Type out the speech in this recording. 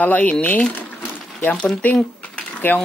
Kalau ini yang penting keong.